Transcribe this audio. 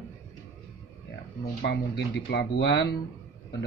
Ya, penumpang mungkin di pelabuhan.